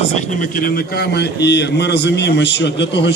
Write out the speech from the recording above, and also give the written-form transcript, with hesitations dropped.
З їхніми керівниками, і ми розуміємо, що для того,